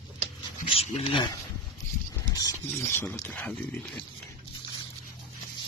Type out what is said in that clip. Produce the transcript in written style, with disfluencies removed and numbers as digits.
بسم الله، بسم الله، صلاة الحبيب النبي.